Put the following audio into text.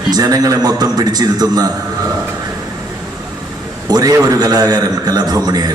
ജനങ്ങളെ മൊത്തം പിടിച്ചിരുത്തുന്ന ഒരേ ഒരു കലാകാരൻ കലാഭവൻ മണിയായിരുന്നു.